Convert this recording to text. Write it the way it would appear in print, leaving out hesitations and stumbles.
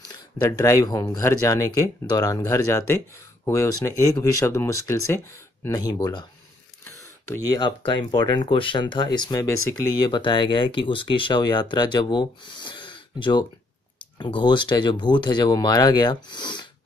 The drive home, घर जाने के दौरान, घर जाते हुए उसने एक भी शब्द मुश्किल से नहीं बोला। तो ये आपका इम्पोर्टेंट क्वेश्चन था। इसमें बेसिकली ये बताया गया है कि उसकी शव यात्रा, जब वो जो घोस्ट है, जो भूत है, जब वो मारा गया।